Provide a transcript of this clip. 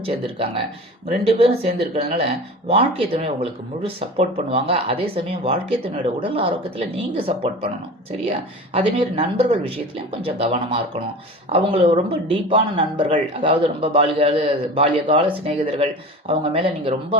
சேர்ந்துருக்காங்க. ரெண்டு பேரும் சேர்ந்துருக்கிறதுனால வாழ்க்கை துணை உங்களுக்கு முழு சப்போர்ட் பண்ணுவாங்க. அதே சமயம் வாழ்க்கை துணையோட உடல் ஆரோக்கியத்தில் நீங்கள் சப்போர்ட் பண்ணணும், சரியா? அதேமாரி நண்பர்கள் விஷயத்துலையும் கொஞ்சம் கவனமாக இருக்கணும். அவங்கள ரொம்ப டீப்பான நண்பர்கள், அதாவது ரொம்ப பால்யகால சிநேகிதர்கள், அவங்க மேலே நீங்கள் ரொம்ப